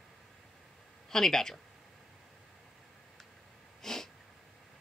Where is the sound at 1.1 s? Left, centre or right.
Centre.